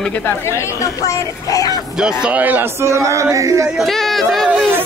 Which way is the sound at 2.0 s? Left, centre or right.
Centre.